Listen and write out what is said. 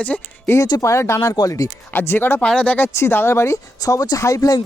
আছে, এই হচ্ছে পায়রার ডানার কোয়ালিটি। আর যে কটা পায়রা দেখাচ্ছি দাদার বাড়ি সব হচ্ছে হাই ফ্লাইং।